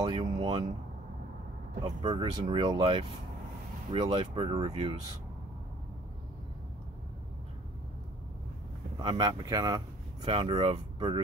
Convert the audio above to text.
Volume 1 of Burgers in Real Life, Real Life Burger Reviews. I'm Matt McKenna, founder of Burgers.